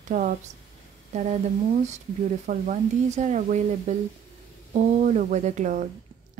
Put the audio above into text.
Tops that are the most beautiful one. These are available all over the globe.